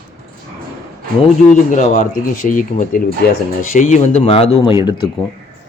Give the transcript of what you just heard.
மௌஜூதுங்கிற வார்த்தைக்கும் ஷெய்யுக்கும் மத்தியில் வித்தியாசம் என்ன? ஷெய்யு வந்து மாதூமை எடுத்துக்கும்.